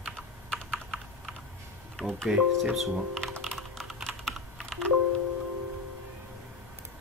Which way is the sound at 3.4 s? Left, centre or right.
Centre.